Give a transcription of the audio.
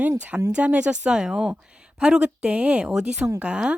잠잠해졌어요. 바로 그때 어디선가.